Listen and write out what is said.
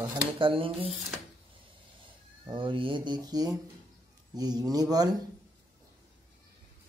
बाहर निकाल लेंगे। और ये देखिए ये यूनिबॉल।